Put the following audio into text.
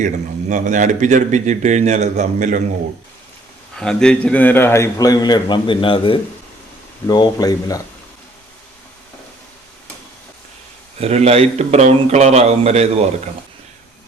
ഇടണം എന്ന് പറഞ്ഞാൽ അടുപ്പിച്ചടുപ്പിച്ചിട്ട് കഴിഞ്ഞാൽ അത് തമ്മിലങ്ങ് പോകും. ആദ്യം ഇച്ചിരി നേരം ഹൈ ഫ്ലെയിമിലിടണം, പിന്നെ അത് ലോ ഫ്ലെയിമിലാക്കണം. ഒരു light brown colour ആകും വരെ ഇത് വറുക്കണം.